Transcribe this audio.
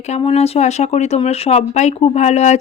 কেমন আছো? আশা করি তোমরা সবাই খুব ভালো আছো।